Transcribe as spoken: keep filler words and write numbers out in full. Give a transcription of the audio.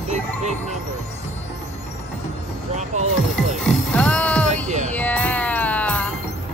Big, big numbers. Drop all over the place. Oh, Heck yeah. Yeah.